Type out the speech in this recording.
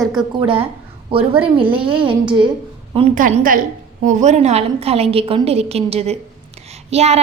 கூட ஒருவரும் இல்லையே என்று உன் கண்கள் ஒவ்வொரு நாளும் கலங்கிக் கொண்டிருக்கின்றது.